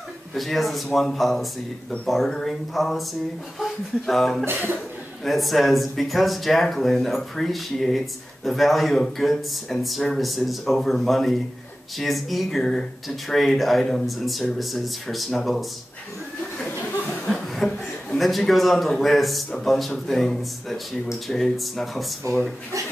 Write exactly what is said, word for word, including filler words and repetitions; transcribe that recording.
But she has this one policy, the bartering policy. Um, and it says, because Jacqueline appreciates the value of goods and services over money, she is eager to trade items and services for snuggles. And then she goes on to list a bunch of things that she would trade snuggles for.